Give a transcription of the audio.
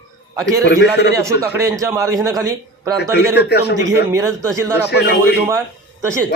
अखेर जिल्हाधिकारी अशोक काकडे यांच्या मार्गदर्शनाखाली प्रांताधिकारी उत्तम दिघे, मिरज तहसीलदार अपर्णा मोरे धुमाळ तसेच.